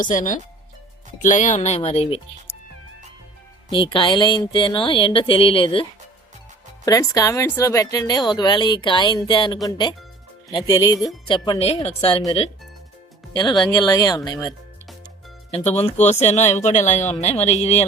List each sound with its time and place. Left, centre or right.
0.0 s speech: left
3.7 s a woman's voice: centre
6.8 s a woman's voice: centre
15.5 s speech: left